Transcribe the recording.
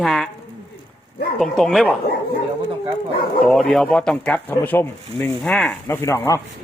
5ตรงๆเลยวะ เดี๋ยวไม่ต้องกลับ ตัวเดียวบ่ต้องกลับท่านผู้ชม15เนาะพี่น้องเนาะ